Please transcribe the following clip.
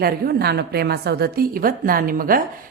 ಎಲ್ಲರಿಗೂ ನಾನು ಪ್ರೇಮ ಸೌದತ್ತಿ. ಇವತ್ತು ನಾನು ನಿಮಗೆ